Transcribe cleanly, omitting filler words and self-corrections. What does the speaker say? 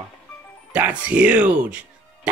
That's huge!